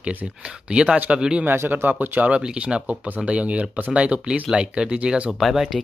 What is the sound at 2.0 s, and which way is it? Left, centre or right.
Speech, right.